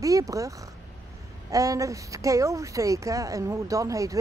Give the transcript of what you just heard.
Bierbrug. En daar kan je oversteken. En hoe het dan heet,